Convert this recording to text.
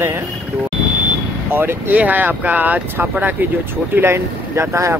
रहे हैं दो। और ये है आपका छपरा की जो छोटी लाइन जाता है।